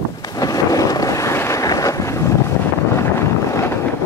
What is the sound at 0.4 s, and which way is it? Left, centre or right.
Boat, left.